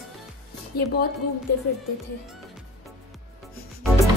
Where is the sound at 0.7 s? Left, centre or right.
Left.